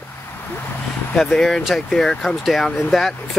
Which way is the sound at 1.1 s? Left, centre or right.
Centre.